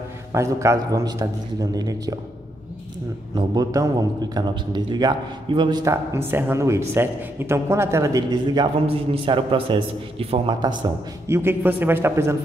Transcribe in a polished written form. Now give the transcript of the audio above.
Mas no caso vamos estar desligando ele aqui, ó, no botão, vamos clicar na opção desligar e vamos estar encerrando ele, certo? Então quando a tela dele desligar, vamos iniciar o processo de formatação. E o que que você vai estar precisando